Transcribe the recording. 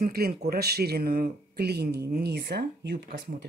Смеклинку расширенную к линии низа. Юбка смотрится.